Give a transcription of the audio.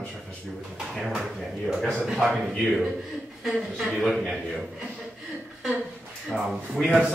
Not sure if I should be looking at the camera or looking at you. I guess I'm talking to you. I should be looking at you. We have